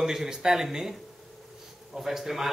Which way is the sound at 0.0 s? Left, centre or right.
Centre.